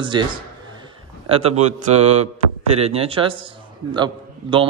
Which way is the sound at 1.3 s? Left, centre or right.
Centre.